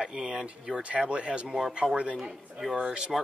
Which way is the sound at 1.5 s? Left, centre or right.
Centre.